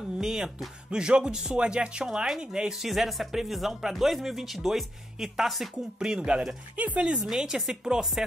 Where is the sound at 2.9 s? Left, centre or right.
Centre.